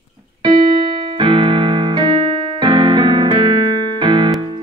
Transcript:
(no speech)